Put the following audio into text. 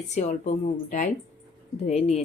অল্প মুগ ডাল ধুয়ে নিয়ে।